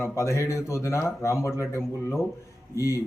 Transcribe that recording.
17వ తేదీన రాంభట్ల టెంపుల్లో ఈ